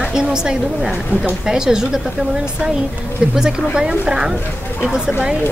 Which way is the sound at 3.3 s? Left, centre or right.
Centre.